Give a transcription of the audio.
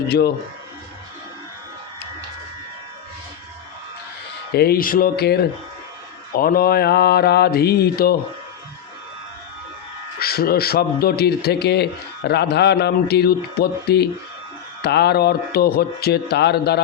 এই শ্লোকের অনয়ারাধিত শব্দটির থেকে রাধা নামটির উৎপত্তি। তার অর্থ হচ্ছে তার দ্বারা।